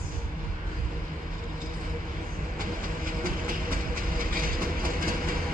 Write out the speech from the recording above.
(no speech)